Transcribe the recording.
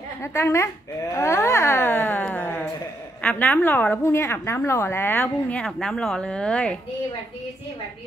นะตังนะเอออาบน้ำหล่อแล้วพรุ่งนี้อาบน้ำหล่อแล้วพรุ่งนี้อาบน้ำหล่อเลย ดีหวัดดีสิหวัดดี